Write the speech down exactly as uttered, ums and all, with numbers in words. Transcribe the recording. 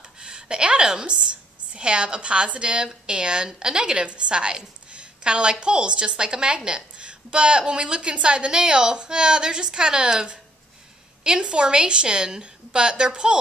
The atoms have a positive and a negative side, kind of like poles, just like a magnet. But when we look inside the nail, uh, they're just kind of in formation, but they're poles.